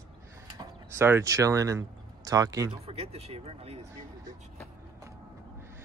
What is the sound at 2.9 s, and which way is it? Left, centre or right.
Speech, right.